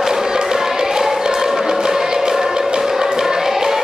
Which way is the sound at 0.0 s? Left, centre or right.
Centre.